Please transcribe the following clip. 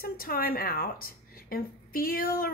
Some time out and feel.